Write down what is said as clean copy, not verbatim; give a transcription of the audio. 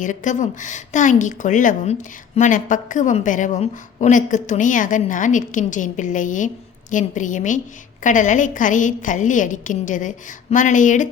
இருக்கவும் தாங்கிக் கொள்ளவும் மனப்பக்குவம் பெறவும் உனக்கு துணையாக நான் நிற்கின்றேன் பிள்ளையே. என் பிரியமே, கடலலை கரையை தள்ளி அடிக்கின்றது. மணலை எடுத்து.